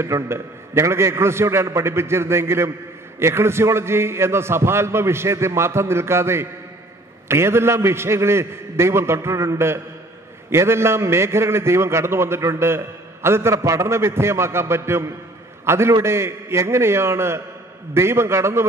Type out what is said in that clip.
ചെയ്തിട്ടുണ്ട്. ഞങ്ങളൊക്കെ എക്ലസിയോടെയാണ് പഠിപ്പിച്ചിരുന്നെങ്കിലും എക്ലസിയോളജി എന്ന സഭാത്മ വിഷയത്തിൽ മാത്രം നിൽക്കാതെ ഏതെല്ലാം വിഷയങ്ങളിൽ ദൈവം തൊട്ടിട്ടുണ്ട്, ഏതെല്ലാം മേഖലകളിൽ ദൈവം കടന്നു വന്നിട്ടുണ്ട്, അതെത്ര പഠന വിധേയമാക്കാൻ പറ്റും, അതിലൂടെ എങ്ങനെയാണ് ദൈവം കടന്നു.